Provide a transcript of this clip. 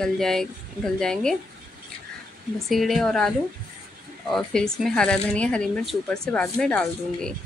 गल जाएंगे बसेड़े और आलू। और फिर इसमें हरा धनिया, हरी मिर्च ऊपर से बाद में डाल दूँगी।